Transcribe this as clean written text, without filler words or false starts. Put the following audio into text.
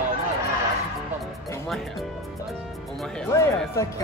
お前や。お前や。お前や、さっき。